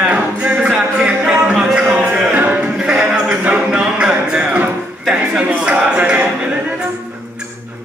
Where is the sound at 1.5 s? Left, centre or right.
Centre.